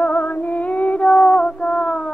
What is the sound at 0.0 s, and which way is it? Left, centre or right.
Female singing, left.